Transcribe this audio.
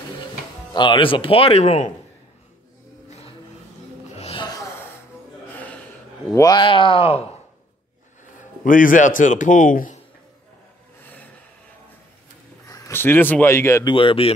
Oh, this is a party room. Wow. Leads out to the pool. See, this is why you got to do Airbnb.